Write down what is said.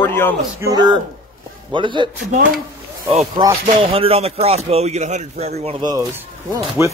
40 on the scooter. What is it? A bow. Oh, crossbow, 100 on the crossbow. We get 100 for every one of those. Cool. With